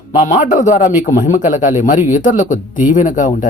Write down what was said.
మా మాటల ద్వారా మీకు మహిమ కలగాలి మరియు ఇతరులకు దీవెనగా ఉండాలి.